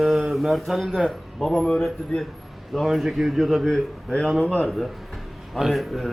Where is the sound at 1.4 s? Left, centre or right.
Centre.